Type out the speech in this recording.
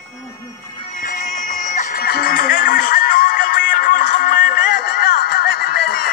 قالوا يحلوا قلبي يلقوا الخمانات.